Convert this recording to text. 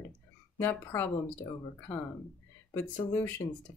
Not problems to overcome, but solutions to